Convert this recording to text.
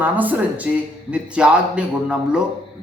అనుసరించి నిత్యాగ్నిగుండంలో.